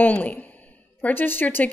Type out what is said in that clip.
Only. Purchase your ticket.